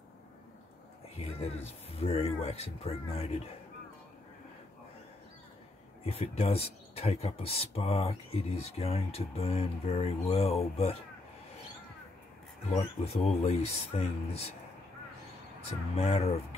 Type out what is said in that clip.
Yeah, that is very wax impregnated. If it does take up a spark, it is going to burn very well, but like with all these things, it's a matter of